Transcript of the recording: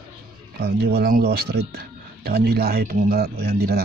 Para hindi walang lost thread. Tsaka nyo ilahi kung na, ayan, di na.